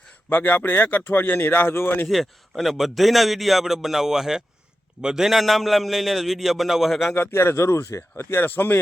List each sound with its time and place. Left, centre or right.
0.3 s speech: left
2.0 s a man's voice: centre
7.1 s speech: left